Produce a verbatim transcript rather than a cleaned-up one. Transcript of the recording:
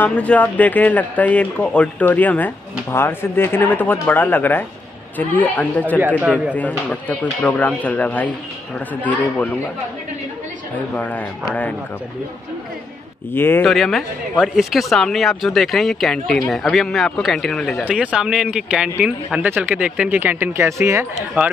सामने जो आप देख रहे हैं लगता है ये इनको ऑडिटोरियम है। बाहर से देखने में तो बहुत बड़ा लग रहा है, चलिए अंदर चल के देखते हैं। लगता है कोई प्रोग्राम चल रहा है। भाई थोड़ा सा धीरे बोलूँगा, भाई बड़ा है, बड़ा है इनका ये ऑडिटोरियम है। और इसके सामने आप जो देख रहे हैं ये कैंटीन है। अभी मैं आपको कैंटीन में ले जा रहा हूँ। तो ये सामने इनकी कैंटीन, अंदर चल के देखते हैं इनकी कैंटीन कैसी है। और।